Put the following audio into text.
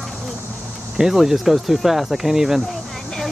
Kinsley just goes too fast. I can't even.